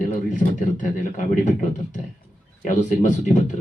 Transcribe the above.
ಎಲ್ಲೋ reels ಬರ್ತಿರುತ್ತೆ, ಅದೆಲ್ಲ comedy ಬಿಟ್ಟು ಬರ್ತಿರುತ್ತೆ, ಯಾವುದೋ ಸಿನಿಮಾ ಸುದ್ದಿ ಬರ್ತಿರುತ್ತೆ.